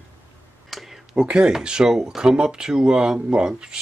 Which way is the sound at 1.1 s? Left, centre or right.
Centre.